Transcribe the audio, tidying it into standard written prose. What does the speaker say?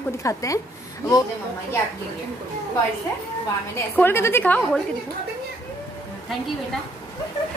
दिखाते हैं वो। मम्मा ये आपके लिए पर्स है, वहाँ मैंने खोल के तो दिखाओ, खोल के दिखाओ। Thank you बेटा।